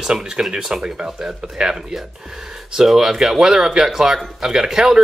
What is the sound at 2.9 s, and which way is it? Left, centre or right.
Speech, centre.